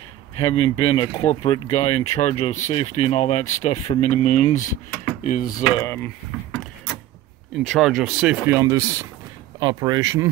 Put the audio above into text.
Having been a corporate guy in charge of safety and all that stuff for many moons, is in charge of safety on this operation.